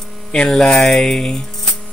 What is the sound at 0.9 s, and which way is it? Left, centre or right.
Music, centre.